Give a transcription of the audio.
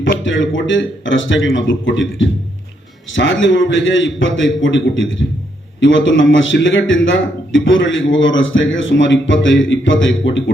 27 ಕೋಟಿ ರಸ್ತೆಗಳಿಗೆ ನಾವು ದುಡ್ಡು ಕೊಟ್ಟಿದ್ದೀರಿ. ಸಾದಲಿ ಹೋಬಳಿಗೆ 25 ಕೋಟಿ ಕೊಟ್ಟಿದ್ದೀರಿ. ಇವತ್ತು ನಮ್ಮ ಶಿಲ್ಲಗಟ್ಟಿಂದ ದಿಬ್ಬೂರಳ್ಳಿಗೆ ಹೋಗೋ ರಸ್ತೆಗೆ ಸುಮಾರು 25 ಕೋಟಿ.